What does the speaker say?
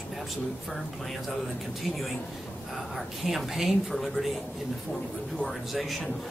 Absolute firm plans other than continuing our campaign for liberty in the form of a new organization.